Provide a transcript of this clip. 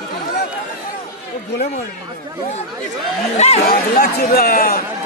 পাগলা চোদা।